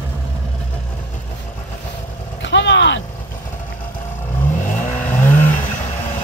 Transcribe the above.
Come on!